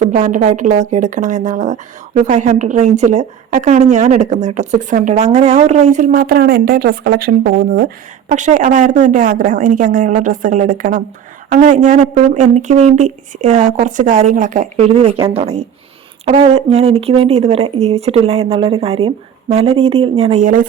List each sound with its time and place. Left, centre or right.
0.0 s speech: right